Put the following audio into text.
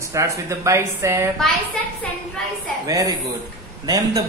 Starts with the bicep. Biceps and triceps. Very good. Name the